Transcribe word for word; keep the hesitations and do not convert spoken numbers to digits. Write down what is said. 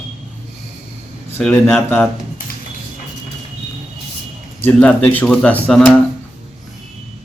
सगळे ज्ञात आहात. जिल्हाध्यक्ष होत असताना.